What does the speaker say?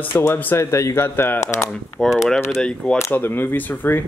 What's the website that you got that, or whatever, that you could watch all the movies for free?